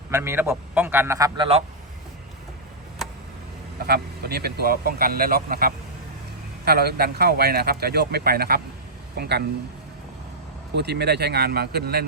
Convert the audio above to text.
มันมีระบบป้องกันนะครับ และล็อก นะครับ ตัวนี้เป็นตัวป้องกันและล็อกนะครับ ถ้าเราดันเข้าไว้นะครับ จะโยกไม่ไปนะครับ ป้องกัน ผู้ที่ไม่ได้ใช้งานมาขึ้นเล่น